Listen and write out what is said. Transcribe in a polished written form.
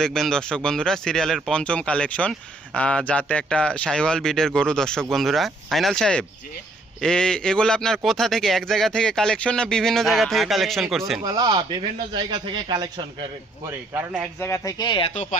দেখবেন দর্শক বন্ধুরা, সিরিয়ালের পঞ্চম কালেকশন, যাতে একটা শাহিওয়াল বিডের গরু। দর্শক বন্ধুরা, আইনাল সাহেব, এগুলো আপনার কোথা থেকে, এক জায়গা থেকে কালেকশন না বিভিন্ন জায়গা থেকে কালেকশন করছেন? বিভিন্ন জায়গা থেকে কালেকশন করি, কারণ এক জায়গা থেকে এত।